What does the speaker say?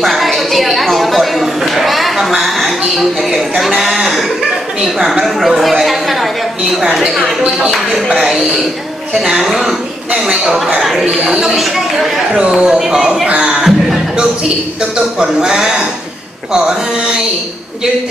ความเป็นสิริมงคล ทำมาหากินเจริญก้าวหน้า มีความร่ำรวย มีความเจริญยิ่งขึ้นไป ฉะนั้นเนื่องในโอกาสนี้ ครูขอฝากลูกศิษย์ทุกๆคนว่า ขอให้ยึด